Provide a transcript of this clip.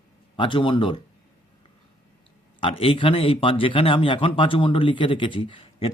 পাঁচু মণ্ডল। আর এইখানে এই যেখানে আমি এখন পাঁচু মণ্ডল লিখে রেখেছি,